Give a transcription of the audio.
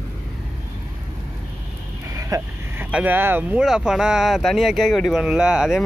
அந்த mood of ஆனால் தனியாக கேக் வெட்டி பண்ணல, அதே.